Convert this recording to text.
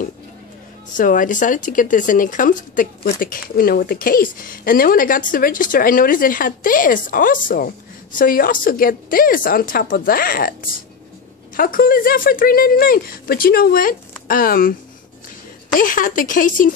So I decided to get this, and it comes with the case. And then when I got to the register, I noticed it had this also. So you also get this on top of that. How cool is that for $3.99? But you know what? They had the casing.